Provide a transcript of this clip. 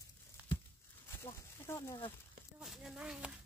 Lah, dot ni lah. Dot ni lah.